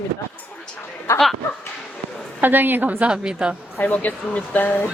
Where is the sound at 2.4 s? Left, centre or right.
Right.